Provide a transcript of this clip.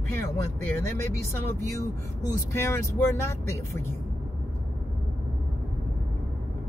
Parent weren't there. And there may be some of you whose parents were not there for you.